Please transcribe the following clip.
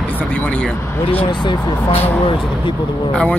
It's something you want to hear. What do you want to say for your final words to the people of the world? I want